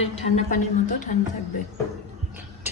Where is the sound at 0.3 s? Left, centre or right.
Centre.